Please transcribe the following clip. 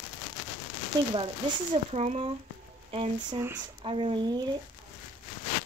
Think about it. This is a promo, and since I really need it,